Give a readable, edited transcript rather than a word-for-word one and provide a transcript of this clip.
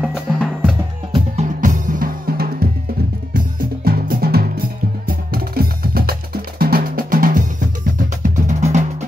(no speech)